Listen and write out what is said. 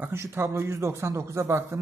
Bakın şu tablo 199'a baktığımız